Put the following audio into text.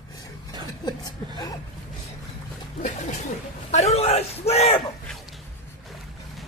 I don't know how to swim!